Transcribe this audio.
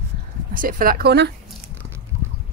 That's it for that corner.